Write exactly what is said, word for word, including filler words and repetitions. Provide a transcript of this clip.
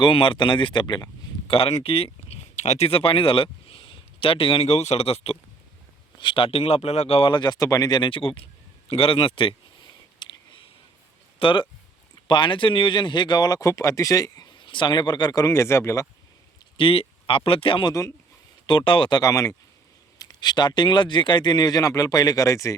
गहू मारताना दिसते आपल्याला, कारण की अतिचं पाणी झालं त्या ठिकाणी गहू सडत असतो. स्टार्टिंगला आपल्याला गव्हाला जास्त पाणी देण्याची खूप गरज नसते. तर पाण्याचं नियोजन हे गव्हाला खूप अतिशय चांगल्या प्रकारे करून घ्यायचं आहे आपल्याला, की आपलं त्यामधून तोटा होता कामा नये. स्टार्टिंगला जे काय ते नियोजन आपल्याला पहिले करायचं आहे.